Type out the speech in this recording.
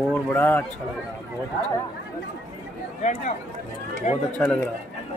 और बड़ा अच्छा लग रहा, बहुत अच्छा लग रहा, बहुत अच्छा लग रहा।